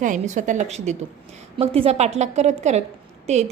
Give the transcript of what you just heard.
आहे, मी स्वतः लक्ष देतो. मग तिचा पाठलाग करत करत ते.